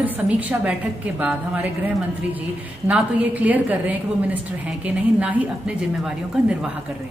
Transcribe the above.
समीक्षा बैठक के बाद हमारे गृह मंत्री जी ना तो ये क्लियर कर रहे हैं कि वो मिनिस्टर हैं कि नहीं, ना ही अपने जिम्मेवारियों का निर्वाह कर रहे हैं।